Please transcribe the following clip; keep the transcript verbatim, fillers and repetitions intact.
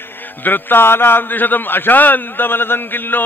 ದೃತ್ತಾನಾಂ ದಿಶತಂ ಅಶಾಂತ ಮನಸಂಕಿನ್ನೋ.